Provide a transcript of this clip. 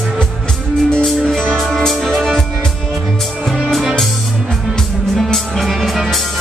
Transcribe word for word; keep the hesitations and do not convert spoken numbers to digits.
(no speech)